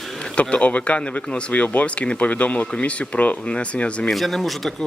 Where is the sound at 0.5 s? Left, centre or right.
Left.